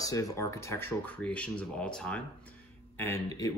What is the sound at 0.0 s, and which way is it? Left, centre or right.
A man's voice, centre.